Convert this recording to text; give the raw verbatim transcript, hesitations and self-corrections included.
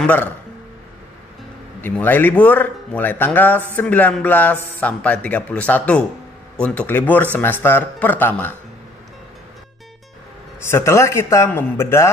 Dimulai libur mulai tanggal sembilan belas sampai tiga puluh satu untuk libur semester pertama. Setelah kita membedah